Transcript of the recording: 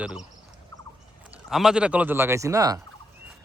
আমরা যেটা কলেজে লাগাইছি না।